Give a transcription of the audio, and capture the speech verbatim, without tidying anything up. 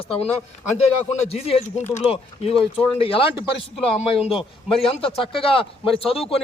ఉన్నాం. అంతేకాకుండా జీజీహెచ్ గుంటూరులో ఇదిగో చూడండి, ఎలాంటి పరిస్థితుల్లో ఆ అమ్మాయి ఉందో. మరి ఎంత చక్కగా మరి చదువుకొని.